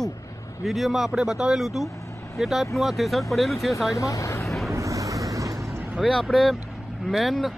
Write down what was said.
વિડીયોમાં આપણે બતાવેલું હતું એ ટાઈપનું આ થ્રેસર પડેલું છે સાઈડમાં. હવે આપણે મેન